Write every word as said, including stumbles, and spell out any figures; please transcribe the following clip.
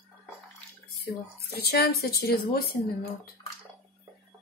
Все, встречаемся через восемь минут.